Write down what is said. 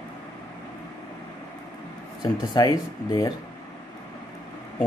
Synthesize their